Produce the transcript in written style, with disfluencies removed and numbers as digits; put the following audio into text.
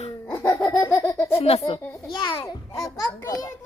신났어. 야, 꺾어요.